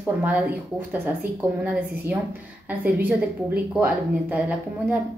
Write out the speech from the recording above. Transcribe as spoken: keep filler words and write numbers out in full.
Formadas y justas, así como una decisión al servicio del público, al bienestar de la comunidad.